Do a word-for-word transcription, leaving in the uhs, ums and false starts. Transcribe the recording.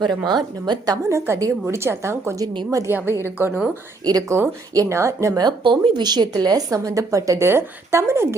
அப்புறமா நம்ம தமன்னா கதையை முடிச்சா தான் கொஞ்சம் நிம்மதியாகவே இருக்கணும் இருக்கும். ஏன்னா நம்ம பொம்மி விஷயத்துல சம்மந்தப்பட்டது தமன்னா.